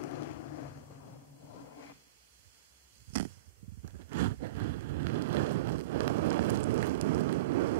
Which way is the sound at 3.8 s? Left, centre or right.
Right.